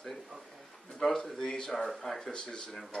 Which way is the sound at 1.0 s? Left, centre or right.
Centre.